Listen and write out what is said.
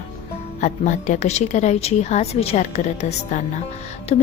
आत्महत्या कशी करायची हाच विचार करत असताना तुम्ही.